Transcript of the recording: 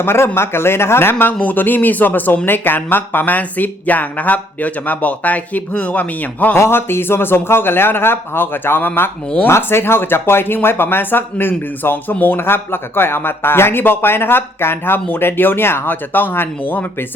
มาเริ่มหมักกั๋นเลยนะครับ น้ำหมักหมูตั๋วนี้มีส่วนผสมในก๋านหมักประมาณ 10 อย่างนะครับ เดี๋ยวจะมาบอกใต้คลิปหื้อว่ามีหยังพ่อง พอเฮาตี๋ส่วนผสมเข้ากั๋นแล้วนะครับ เฮาก็จะเอามาหมักหมู หมักเสร็จเฮาก็จะปล่อยทิ้งไว้ประมาณสัก 1 ถึง 2 ชั่วโมงนะครับ แล้วก็ก้อยเอามาตาก อย่างตี้บอกไปนะครับ ก๋านทำหมูแดดเดียวเนี่ย เฮาจะต้องหั่นหมูหื้อมันเป๋น